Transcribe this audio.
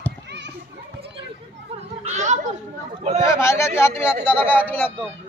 ভাইয়ের কাছে হাত দিবি না, তুই দাদার গায়ে হাত দিবি না একদম।